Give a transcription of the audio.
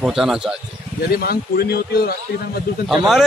पहुंचाना चाहते हैं। यदि मांग पूरी नहीं होती है तो राष्ट्रीय किसान मजदूर संघ हमारे।